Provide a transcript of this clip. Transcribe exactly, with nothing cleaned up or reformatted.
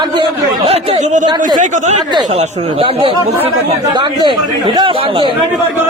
এই তোর যুবদল কইছে এই কথা? শালা শুনুর বাচ্চা, বলছে কথা। ডাক দে, ডাক দে।